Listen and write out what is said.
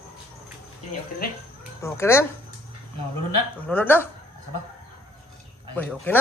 Kini okay rin. Okay rin. No, lunod na. Lunod na. Asa ba? Uy, okay na.